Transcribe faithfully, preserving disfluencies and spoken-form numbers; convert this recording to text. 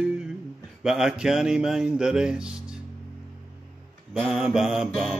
But I cannae mind the rest. Ba ba bum.